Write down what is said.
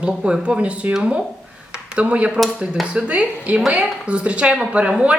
Блокую повністю йому. Тому я просто йду сюди, і ми зустрічаємо переможця.